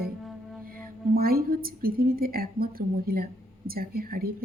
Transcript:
মাই হচ্ছে পৃথিবীতে একমাত্র মহিলা যাকে হারিয়ে।